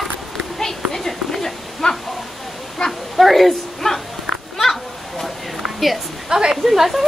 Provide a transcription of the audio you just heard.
Hey, Ninja, Ninja, come on. Come on. There he is. Come on. Come on. Yes. Okay. Is it nice?